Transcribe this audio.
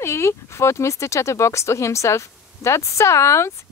Thought Mr. Chatterbox to himself. That sounds